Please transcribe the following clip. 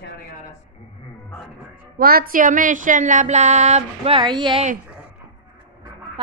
Counting on us. What's your mission, Lab Lab? Where are you?